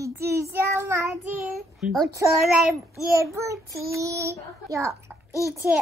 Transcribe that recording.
一只小马驹，我从来也不骑。有一天。